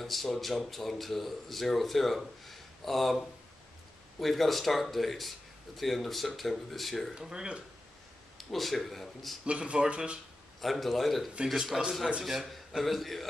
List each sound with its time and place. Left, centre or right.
0.0 s speech: centre
7.2 s speech: centre
8.4 s speech: centre
9.5 s speech: right
10.6 s speech: centre